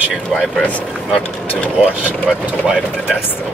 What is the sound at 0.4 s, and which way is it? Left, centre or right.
Speech, left.